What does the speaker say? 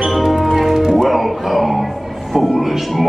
Welcome, foolish.